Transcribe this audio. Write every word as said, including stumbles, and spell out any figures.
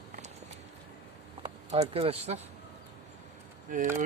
Arkadaşlar, e,